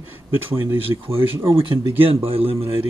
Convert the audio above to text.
between these equations, or we can begin by eliminating.